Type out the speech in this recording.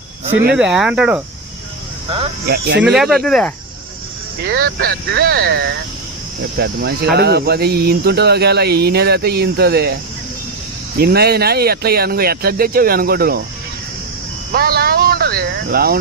చిన్నదే అంటాడు. చిన్నదే పెద్దదే? ఏ పెద్దదే. పెద్ద మనిషి కాకపోతే ఈంతుంటుంది ఒకవేళ ఈయనదైతే ఈంతది. ఇన్నైనా ఎట్లా తెచ్చావు ఎనగొడ్డు? మా లావు ఉంటది. లా.